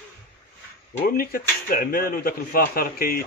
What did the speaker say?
هو ملي كتستعمل وداك الفاخر.